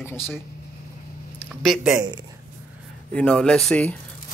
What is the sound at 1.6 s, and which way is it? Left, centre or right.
Speech, centre.